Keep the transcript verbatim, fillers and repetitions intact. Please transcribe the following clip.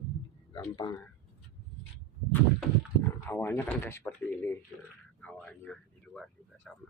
Gampang ya. Nah, awalnya kan kayak seperti ini. Nah, awalnya di luar juga sama.